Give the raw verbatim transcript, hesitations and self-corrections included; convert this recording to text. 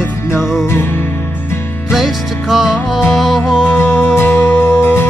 No place to call home.